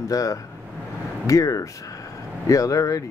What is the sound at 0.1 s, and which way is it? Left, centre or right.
Speech, left.